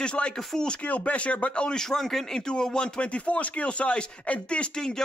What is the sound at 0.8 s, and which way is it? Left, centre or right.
Speech, left.